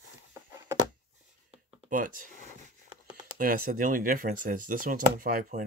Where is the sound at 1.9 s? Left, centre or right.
Right.